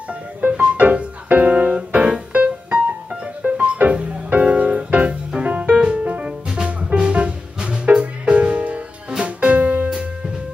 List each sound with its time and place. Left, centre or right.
0.1 s music: right
5.8 s music: right
6.0 s music: right
9.6 s music: right
9.8 s music: centre